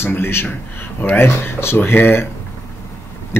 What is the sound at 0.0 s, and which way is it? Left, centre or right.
A man's voice, left.